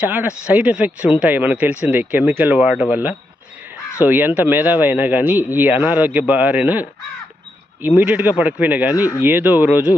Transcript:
చాలా side effects ఉంటాయి, మనకు తెలిసిందే కెమికల్ వాడడం వల్ల. సో ఎంత మేధావి అయినా కానీ ఈ అనారోగ్య బారిన ఇమీడియట్గా పడకపోయినా కానీ ఏదో ఒక రోజు.